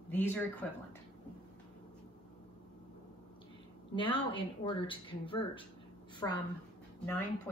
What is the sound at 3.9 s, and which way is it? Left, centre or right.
A woman's voice, centre.